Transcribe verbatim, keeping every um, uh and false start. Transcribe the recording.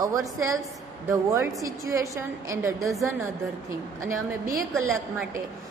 Ourselves, the world situation and a dozen other thing. અને અમે બે કલાક માટે.